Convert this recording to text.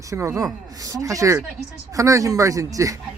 신어서 사실 편한 신발 신지.